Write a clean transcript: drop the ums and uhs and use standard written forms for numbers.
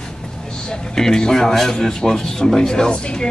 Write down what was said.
You're gonna get Wonder how hazardous was to somebody's health.